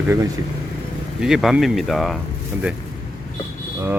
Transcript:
100원씩. 이게 반미입니다. 근데.